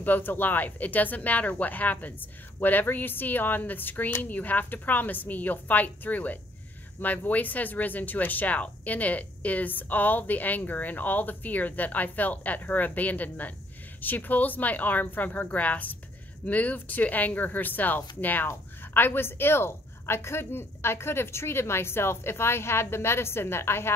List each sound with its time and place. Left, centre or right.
0.0 s speech: left